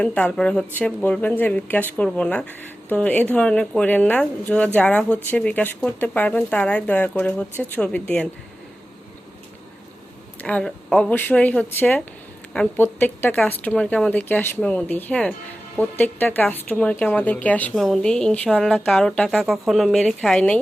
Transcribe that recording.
তারপরে হচ্ছে বলবেন যে বিকাশ করব না। তো এ ধরনের করেন না, যারা হচ্ছে বিকাশ করতে পারবেন তারাই দয়া করে হচ্ছে ছবি দেন। আর অবশ্যই হচ্ছে আমি প্রত্যেকটা কাস্টমারকে আমাদের ক্যাশ মেমো দিই, হ্যাঁ, প্রত্যেকটা কাস্টমারকে আমাদের ক্যাশ মেমো দিই। ইনশাআল্লাহ কারো টাকা কখনো মেরে খায় নাই।